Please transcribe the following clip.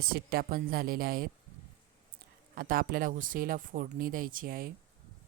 शिट्ट्या पण झालेल्या आहेत. आता आपल्याला उसळीला फोडणी द्यायची आहे.